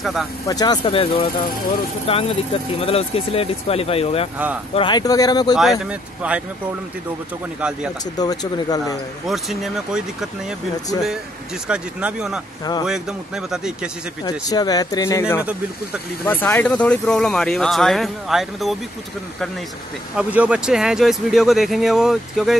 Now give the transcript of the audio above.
का था। 50 का बैच दौड़ा था और उसको टांग में दिक्कत थी, मतलब उसके इसलिए डिस्क्वालीफाई हो गया। हाँ। और हाइट वगैरह में कोई हाइट में प्रॉब्लम थी, 2 बच्चों को निकाल दिया था। अच्छा, 2 बच्चों को निकाल दिया। और सीने में कोई दिक्कत नहीं है बिल्कुल। अच्छा। जिसका जितना भी होना, हाँ। वो एकदम उतना ही बताते, 81 से 85। अच्छा, बेहतरीन है एकदम। में तो बिल्कुल तकलीफ बस हाइट में थोड़ी प्रॉब्लम आ रही है बच्चों में। हाइट में तो वो भी कुछ कर नहीं सकते। अब जो बच्चे हैं जो इस वीडियो को देखेंगे वो, क्योंकि